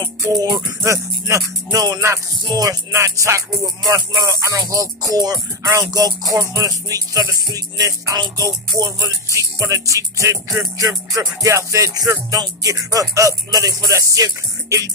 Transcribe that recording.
Four, no, not s'mores, not chocolate with marshmallow. I don't go core. I don't go core for the sweets or the sweetness. I don't go poor for the cheap, tip, drip, drip, drip. Yeah, I said drip. Don't get up, looking for that shit. If you